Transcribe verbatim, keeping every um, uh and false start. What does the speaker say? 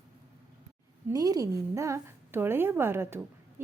ನೀರಿನಿಂದ ತೊಳೆಯಬಾರದು.